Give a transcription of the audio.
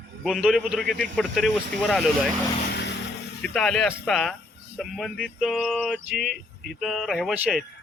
गोंदवले बुद्रुक येथील फडतरे वस्तीवर आलेलो आहे. तिथं आले असता संबंधित जी इथं रहिवासी आहेत.